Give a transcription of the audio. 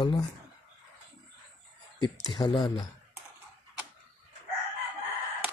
50 halala.